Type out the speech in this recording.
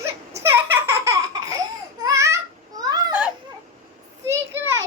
Secret.